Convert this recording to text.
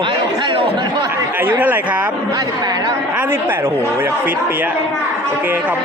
ฮัลโหลฮัลโหล อายุเท่าไหร่ครับ 58แล้ว 58โอ้โหยังฟิตเปรี๊ยะ โอเคขอบ